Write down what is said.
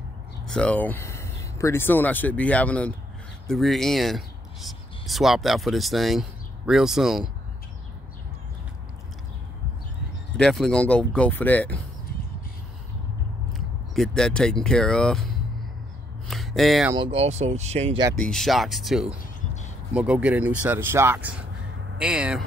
So pretty soon I should be having the rear end swapped out for this thing real soon. Definitely gonna go for that. Get that taken care of. And I'm gonna also change out these shocks too. I'm gonna go get a new set of shocks and